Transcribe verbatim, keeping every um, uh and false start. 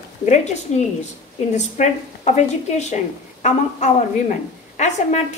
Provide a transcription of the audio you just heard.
Greatest needs in the spread of education among our women. As a matter